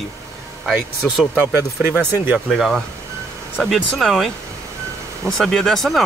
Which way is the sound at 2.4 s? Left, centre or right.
Centre.